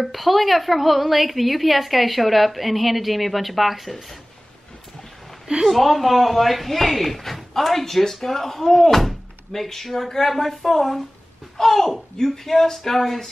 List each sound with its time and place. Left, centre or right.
0.0 s speech: centre
5.7 s speech: centre